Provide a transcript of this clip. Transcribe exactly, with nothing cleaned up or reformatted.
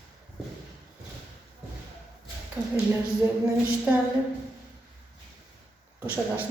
Kafellər zövqlə işlənilib. Qoşa daş.